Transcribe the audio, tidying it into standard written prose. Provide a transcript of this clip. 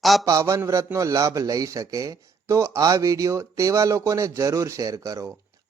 આ પાવન વ્રતનો લાભ લઈ શકે, તો આ વિડીયો તેવા લોકોને જરૂર શેર કરો.